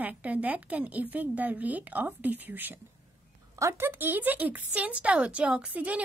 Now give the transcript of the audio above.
Factor that can affect the rate of diffusion. অর্থাৎ এই যে এক্সচেঞ্জটা হচ্ছে অক্সিজেন।